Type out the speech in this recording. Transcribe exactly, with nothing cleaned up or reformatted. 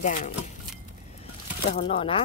Down. Cho nó nè.